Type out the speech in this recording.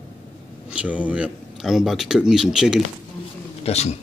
So, yeah, I'm about to cook me some chicken. Got some